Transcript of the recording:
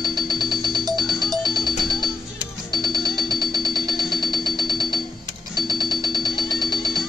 (no speech)